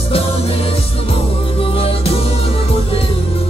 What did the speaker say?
Neste mundo é tudo por Deus.